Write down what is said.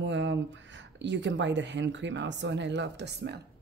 You can buy the hand cream also, and I love the smell.